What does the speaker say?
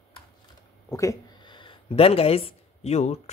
Okay, then guys, you